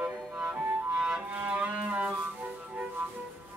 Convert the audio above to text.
(no speech)